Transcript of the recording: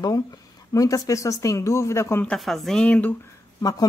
Bom? Muitas pessoas têm dúvida como tá fazendo, uma